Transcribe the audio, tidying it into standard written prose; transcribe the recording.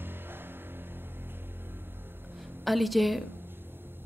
Aliye.